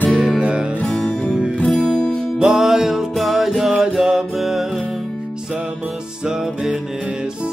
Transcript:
Kerännyt. Vaeltaja ja mä samassa veneessä.